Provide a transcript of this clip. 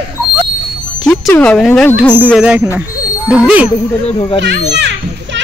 কিচ্ছু হবে না, জাস্ট ঢুকবে, দেখ না। ঢুকবি? ঢোকা নিয়ে।